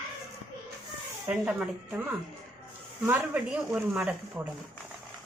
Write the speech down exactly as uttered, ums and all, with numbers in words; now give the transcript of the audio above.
ரெண்டை மடக்கிட்டோமா, மறுபடியும் ஒரு மடக்கு போடணும்.